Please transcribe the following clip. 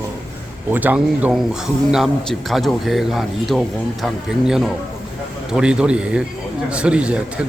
오장동 흥남집 가족회관 이도곰탕 백년옥 도리도리 서리제.